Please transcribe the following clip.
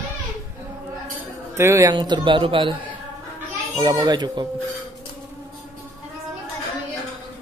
Itu yang terbaru Pak. Moga-moga cukup.